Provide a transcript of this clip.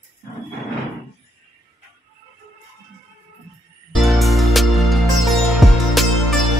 (no speech)